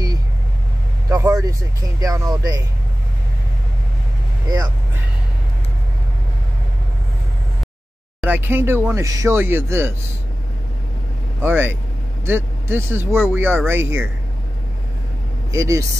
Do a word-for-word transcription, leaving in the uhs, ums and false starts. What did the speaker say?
The hardest it came down all day. Yep. But I kind of want to show you this. All right, th this is where we are right here. It is.